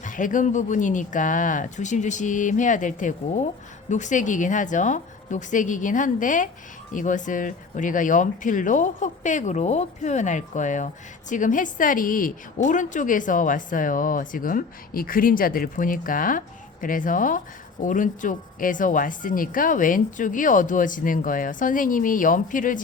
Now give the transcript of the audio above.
밝은 부분이니까 조심조심 해야 될 테고 녹색이긴 하죠. 녹색이긴 한데 이것을 우리가 연필로 흑백으로 표현할 거예요. 지금 햇살이 오른쪽에서 왔어요. 지금 이 그림자들을 보니까. 그래서 오른쪽에서 왔으니까 왼쪽이 어두워지는 거예요. 선생님이 연필을